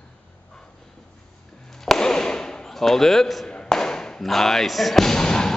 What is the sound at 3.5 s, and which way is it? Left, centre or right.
Music, centre.